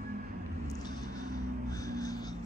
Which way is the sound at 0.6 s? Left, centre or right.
Centre.